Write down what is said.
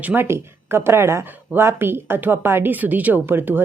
માટે કપરાડા, વાપી અથવા પારડી સુધી જવું પડતું હતું.